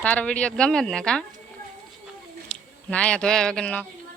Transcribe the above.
તારો વિડીયો ગમે જ ને કા? નાયા ધોયા વગરનો.